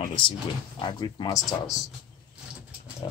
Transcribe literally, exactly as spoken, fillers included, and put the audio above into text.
Osigwe, Agric Masters.